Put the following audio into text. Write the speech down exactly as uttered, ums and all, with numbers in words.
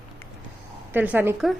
తెలుసా నీకు?